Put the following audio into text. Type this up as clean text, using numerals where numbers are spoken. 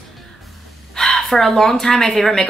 For a long time, my favorite makeup